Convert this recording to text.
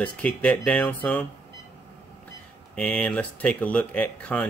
Let's kick that down some. And let's take a look at